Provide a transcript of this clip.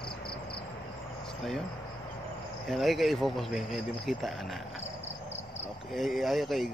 So, ayun. Yan ay kay i-focus ba kay di makita ana. Okay, ay kay.